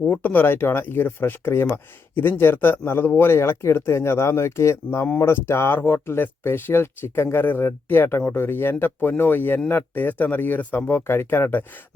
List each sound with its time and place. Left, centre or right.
0.0 s speech: centre